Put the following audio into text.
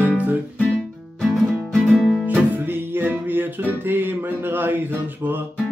entzückt. So fliehen wir zu den Themen Reise und Sport.